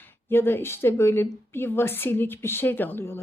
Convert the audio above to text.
Ya da işte böyle bir vasilik bir şey de alıyor.